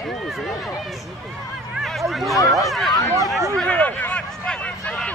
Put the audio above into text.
Right.